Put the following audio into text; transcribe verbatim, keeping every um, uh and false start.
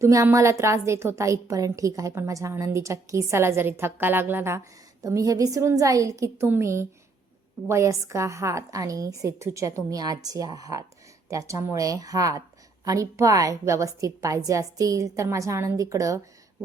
तुम्ही आम्हाला त्रास देत होता इथपर्यंत ठीक आहे, पण माझ्या आनंदीच्या केसाला जरी धक्का लागला ना, तर मी हे विसरून जाईल की तुम्ही वयस्क आहात आणि सेथूच्या तुम्ही आजी आहात. त्याच्यामुळे हात आणि पाय व्यवस्थित पाहिजे असतील तर माझ्या आनंदीकडं.